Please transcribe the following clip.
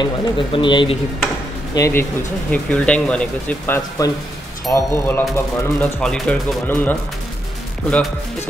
भनेको पनि यहीँदेखि खुल्छ। यो fuel tank भनेको चाहिँ 5.6 को लगभग भनौँ न, 6 लिटरको भनौँ न। र यसको।